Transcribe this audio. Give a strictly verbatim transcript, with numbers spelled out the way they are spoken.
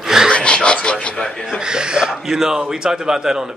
Shot selection back in? You know, we talked about that on the